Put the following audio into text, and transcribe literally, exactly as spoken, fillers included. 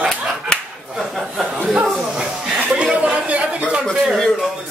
But you know what? I think, I think it's But, but you unfair. hear it all the